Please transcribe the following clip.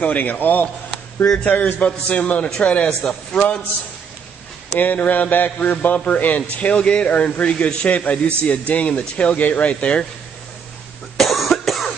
Coating at all. Rear tires about the same amount of tread as the fronts. And around back, rear bumper and tailgate are in pretty good shape. I do see a ding in the tailgate right there.